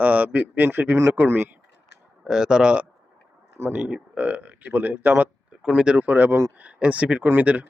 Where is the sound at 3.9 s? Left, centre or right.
Right.